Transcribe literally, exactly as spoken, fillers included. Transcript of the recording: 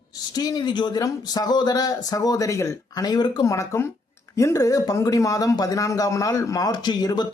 ஸ்ரீநிதி ஜோதிடம் சகோதர சகோதரிகள் அனைவருக்கும் வணக்கம். இன்று பங்குனி மாதம் பதினான்காம் நாள், மார்ச் இருபத்தி.